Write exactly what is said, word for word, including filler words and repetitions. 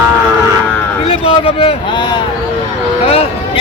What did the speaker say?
দিলে পাওয়া যাবে। হ্যাঁ।